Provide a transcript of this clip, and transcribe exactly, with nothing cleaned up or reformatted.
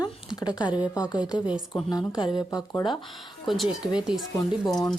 ఇక్కడ కరివేపాకు అయితే వేసుకుంటున్నాను. కరివేపాకు కూడా కొంచెం ఎక్కువే తీసుకోండి, బాగుంటుంది.